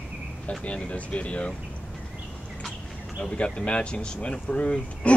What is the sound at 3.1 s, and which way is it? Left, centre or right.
Speech, left.